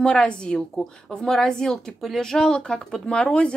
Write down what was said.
Морозилку. В морозилке полежала, как подморозила.